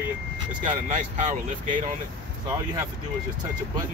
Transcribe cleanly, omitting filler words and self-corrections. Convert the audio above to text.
It's got a nice power lift gate on it. So all you have to do is just touch a button.